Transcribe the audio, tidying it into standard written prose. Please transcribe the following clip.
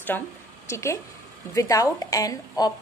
ठीक है, without an.